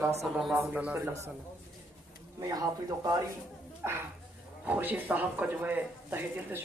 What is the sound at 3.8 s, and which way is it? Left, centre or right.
Speech, right.